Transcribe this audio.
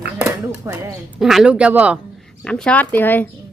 หาลูกข่อยได้ หาลูกจะบ่น้ำช็อตติเฮ้ย.